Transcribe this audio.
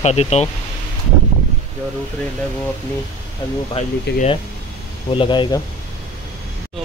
दिखा देता हूँ। जो रूफ रेल है वो अपनी अभी वो भाई लेके गया है, वो लगाएगा। तो।